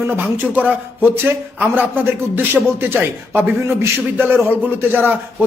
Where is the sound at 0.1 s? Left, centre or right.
Right.